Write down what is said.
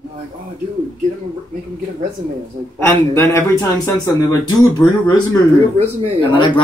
They're like, oh, dude, make him get a resume. I was like, okay. And then every time since then, they're like, dude, bring a resume. Bring a resume. And then I brought